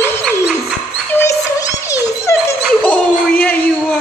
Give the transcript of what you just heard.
Sweeties. You are sweeties. Look at you. Oh, yeah, you are.